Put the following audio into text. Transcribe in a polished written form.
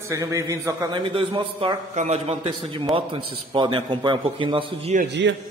Sejam bem-vindos ao canal M2 Motostore, canal de manutenção de moto, onde vocês podem acompanhar um pouquinho do nosso dia a dia.